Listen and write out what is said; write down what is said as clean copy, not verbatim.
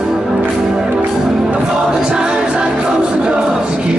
Of all the times I close the door to keep.